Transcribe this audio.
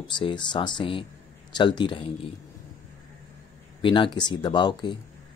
से सांसें चलती रहेंगी बिना किसी दबाव के।